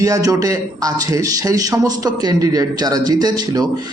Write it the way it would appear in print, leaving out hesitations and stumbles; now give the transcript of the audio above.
জোটে আছে সেই সমস্ত ক্যান্ডিডেট যারা জিতেছিল।